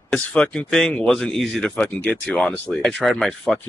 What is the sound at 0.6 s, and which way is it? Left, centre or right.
Speech, centre.